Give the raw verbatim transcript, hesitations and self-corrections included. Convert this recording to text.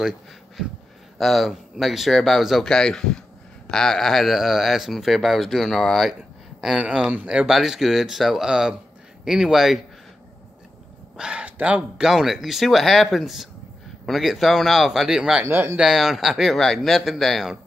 Uh, making sure everybody was okay. I, I had to uh, ask them if everybody was doing all right. And um, everybody's good. So, uh, anyway, doggone it. You see what happens when I get thrown off? I didn't write nothing down. I didn't write nothing down.